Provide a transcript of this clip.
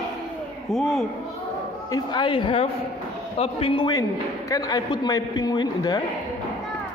Who? If I have a penguin, can I put my penguin in there?